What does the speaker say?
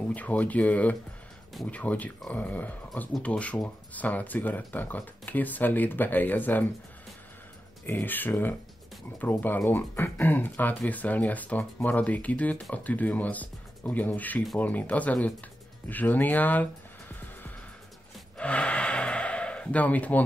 Úgyhogy az utolsó szál cigarettákat készenlétbe helyezem, és próbálom átvészelni ezt a maradék időt. A tüdőm az ugyanúgy sípol, mint azelőtt, zsöniál. De amit mondtam,